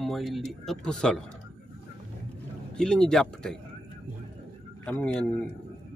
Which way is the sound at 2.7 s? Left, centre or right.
Centre.